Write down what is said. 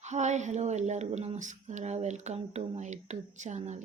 Hi, hello, ಎಲ್ಲರಿಗೂ ನಮಸ್ಕಾರ. Welcome to my YouTube channel.